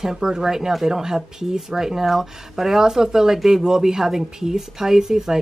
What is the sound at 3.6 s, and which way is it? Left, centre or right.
A woman's voice, centre.